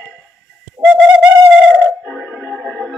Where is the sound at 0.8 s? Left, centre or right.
Centre.